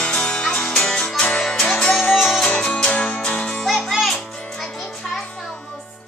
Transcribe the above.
I should stop it. Wait, wait, wait. Wait, wait. My guitar's almost.